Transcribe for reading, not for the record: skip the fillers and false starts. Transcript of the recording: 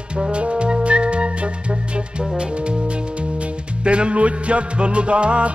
Tiene l'occhio avvellutato.